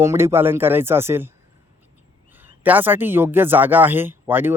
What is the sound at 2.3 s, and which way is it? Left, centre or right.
Speech, centre.